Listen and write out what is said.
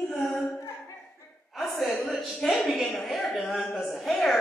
I said, look, she can't be getting her hair done because the hair